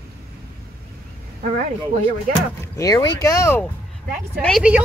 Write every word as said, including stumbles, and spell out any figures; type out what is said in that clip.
Alrighty, well, here we go. Here we go. Thank you, sir. Maybe you'll